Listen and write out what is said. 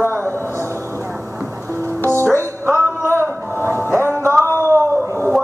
Rise. Straight from love and all.